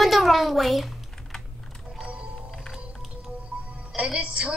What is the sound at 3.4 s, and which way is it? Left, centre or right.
Music, centre.